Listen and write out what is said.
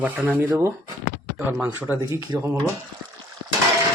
খাবারটা নামিয়ে দেবো। এবার মাংসটা দেখি কীরকম হলো।